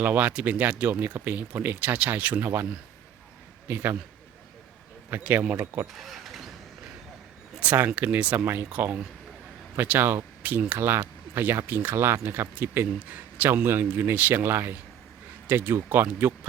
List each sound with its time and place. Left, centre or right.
0.0 s speech: right
5.2 s speech: right
5.9 s a sound: centre
7.6 s speech: right